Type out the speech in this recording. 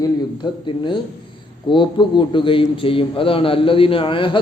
യുദ്ധത്തിന് കോപ്പ് കൂട്ടുകയും ചെയ്യും. അതാണ് അല്ലദീന.